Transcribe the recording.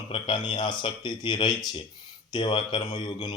પ્રકારની આસક્તિથી રહિત છે તેવા કર્મયોગીનું.